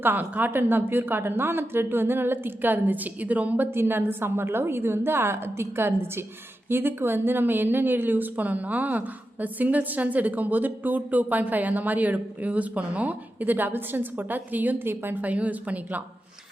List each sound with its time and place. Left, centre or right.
0.0 s a woman's voice: right
3.7 s a woman's voice: right